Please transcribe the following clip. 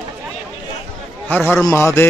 हर हर Mahadev.